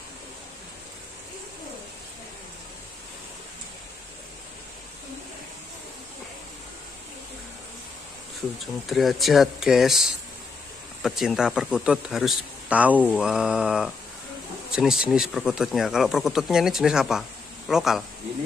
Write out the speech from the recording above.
Junjung derajat guys. Pecinta perkutut harus tahu jenis-jenis perkututnya. Kalau perkututnya ini jenis apa? Lokal? Ini.